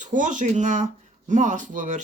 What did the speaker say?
Схожий на масло.